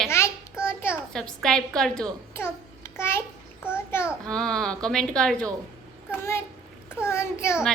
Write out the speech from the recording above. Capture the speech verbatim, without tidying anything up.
Like કરજો. Subscribe કરજો. Subscribe કરજો. હા, કમેન્ટ કરજો. કમેન્ટ કરજો.